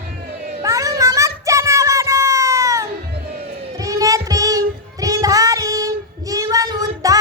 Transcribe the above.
बाळू मामाच्या नावानं. त्रिनेत्री त्रिधारी जीवन.